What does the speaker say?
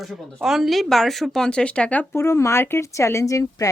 Only 1250 টাকা, পুরো market challenging price.